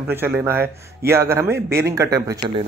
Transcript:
Temperature लेना है या अगर हमें बेरिंग का टेम्परेचर लेना।